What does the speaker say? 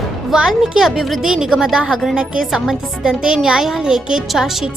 ವಾಲ್ಮೀಕಿ ಅಭಿವೃದ್ಧಿ ನಿಗಮದ ಹಗರಣಕ್ಕೆ ಸಂಬಂಧಿಸಿದಂತೆ ನ್ಯಾಯಾಲಯಕ್ಕೆ ಚಾರ್ಜ್ ಶೀಟ್.